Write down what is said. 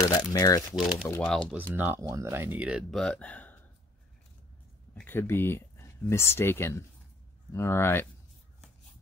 That Marith Will of the Wild was not one that I needed, but I could be mistaken. All right.